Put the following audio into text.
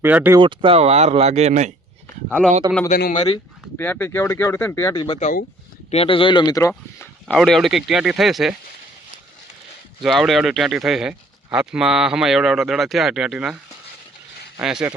પેઢી ઉઠતા વાર લાગે નહીં. હાલો, હું તમને બધાને મારી ટેટી કેવડી કેવડી થઈ ને ટેટી બતાવું. ટેટી જોઈ લો મિત્રો, આવડે આવડી કંઈક ટેટી થઈ છે. જો આવડે આવડી ટેટી થઈ છે, હાથમાં હમાય એવડા એવડા દડા થયા ટેટીના. અહીંયા છે.